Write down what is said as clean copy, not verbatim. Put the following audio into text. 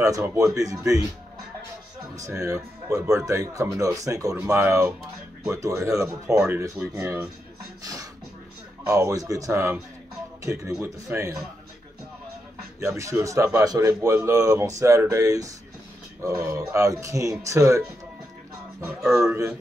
Shout out to my boy Busy B. You know what I'm saying? Boy, birthday coming up, Cinco de Mayo. Boy threw a hell of a party this weekend. Always good time kicking it with the fam. Y'all be sure to stop by, show that boy love on Saturdays. Out at King Tut, Irving.